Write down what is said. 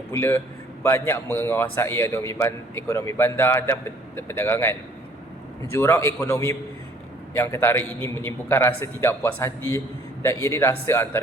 Pula banyak menguasai ekonomi bandar dan perdagangan. Jurang ekonomi yang ketara ini menimbulkan rasa tidak puas hati dan iri rasa antara.